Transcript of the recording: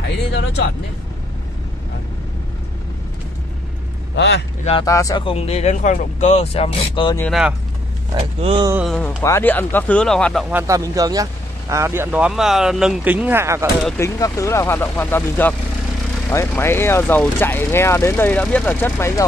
Đi cho nó chuẩn đi. Rồi, bây giờ ta sẽ cùng đi đến khoang động cơ xem động cơ như thế nào. Đấy, cứ khóa điện các thứ là hoạt động hoàn toàn bình thường nhá. Điện đóm nâng kính hạ kính các thứ là hoạt động hoàn toàn bình thường. Đấy, máy dầu chạy nghe đến đây đã biết là chất máy dầu.